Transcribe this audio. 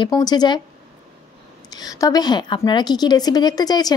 পৌঁছে যায়। তবে হ্যাঁ, আপনারা কী কী রেসিপি দেখতে চাইছেন?